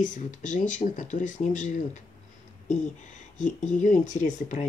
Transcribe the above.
Вот женщина, которая с ним живет. И ее интересы